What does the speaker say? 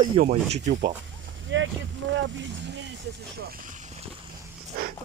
Ё-моё, чуть не упал. Некит, мы объединились, если что.